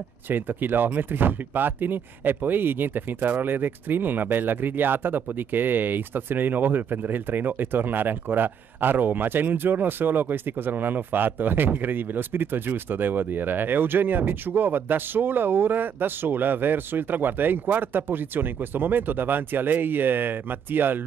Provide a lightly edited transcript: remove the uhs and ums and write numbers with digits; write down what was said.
100 km sui pattini e poi niente, finita la Roller Extreme, una bella grigliata, dopodiché in stazione di nuovo per prendere il treno e tornare ancora a Roma. Cioè in un giorno solo questi cosa non hanno fatto, è incredibile, lo spirito giusto devo dire. Eugenia Pichugova da sola ora, da sola verso il traguardo, è in quarta posizione in questo momento, davanti a lei Mattia.